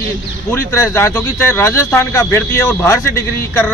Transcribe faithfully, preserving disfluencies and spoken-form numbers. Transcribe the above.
पूरी तरह से जांच होगी, चाहे राजस्थान का अभ्यर्थी है और बाहर से डिग्री कर।